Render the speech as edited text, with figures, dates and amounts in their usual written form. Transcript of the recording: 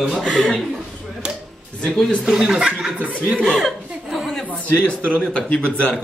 Вона тебе ні. З якої сторони нас світиться світло? З цієї сторони так ніби дзеркало.